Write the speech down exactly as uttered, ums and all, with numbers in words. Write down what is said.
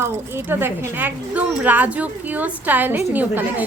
এটা দেখেন, একদম রাজকীয় স্টাইলের নিউ কালেকশন।